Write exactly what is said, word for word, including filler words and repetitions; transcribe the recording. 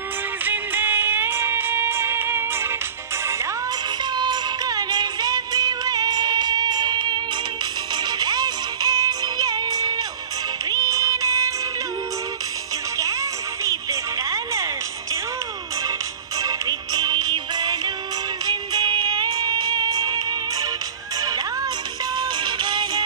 In the air, lots of colors everywhere. Red and yellow, green and blue. You can see the colors too. Pretty balloons in the air, lots of colors.